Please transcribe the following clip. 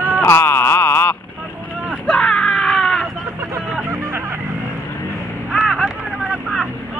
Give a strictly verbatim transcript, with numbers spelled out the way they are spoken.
ああ。